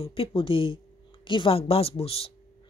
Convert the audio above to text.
People dey give her gbas.